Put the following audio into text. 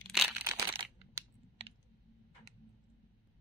(no speech)